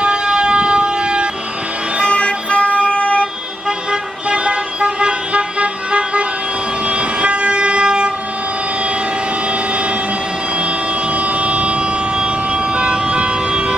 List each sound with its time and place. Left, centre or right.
0.0 s vehicle: right
2.0 s music: left
3.9 s vehicle: right
11.1 s vehicle: right